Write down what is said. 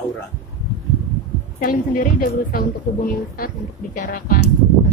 Aura. Celine sendiri udah berusaha untuk hubungi Ustadz untuk bicarakan.